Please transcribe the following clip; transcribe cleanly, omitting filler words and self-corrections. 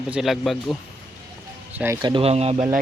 Po sila bag-o sa ikaduha nga balay.